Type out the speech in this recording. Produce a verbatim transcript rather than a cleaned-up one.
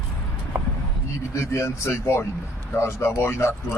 Nigdy więcej wojny. Każda wojna, która